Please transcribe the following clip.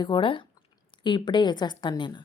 కూడా ఇప్పుడే వేసేస్తాను నేను.